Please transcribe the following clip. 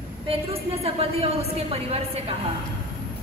पेत्रुस ने जब्दी और उसके परिवार से कहा।